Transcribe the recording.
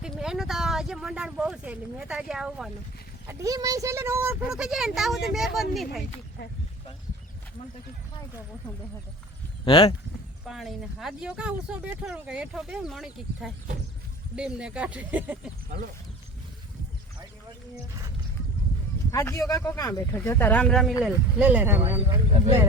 એનું તો હજી મંડાણ બહુ છે, એટલે મેં તો હજી આવવાનું. આ ઢીમ અહીં છે એટલે ઓવરફ્લો થઈ જાય ને ત્યાં સુધી મેં બંધ નહીં થાય. મને તો કંઈક થાય તો ઓછું બેઠો તો. હે? પાણી ને હાદીઓ કાં ઊંચો બેઠો કે હેઠો બે મણી કીક થાય ડેમ ને કાંઠે. હાદીઓ કાકો કાં બેઠો? જોતા રામ રામ લે લે લે, રામ રામ લે.